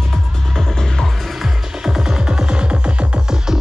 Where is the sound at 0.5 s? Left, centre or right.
Centre.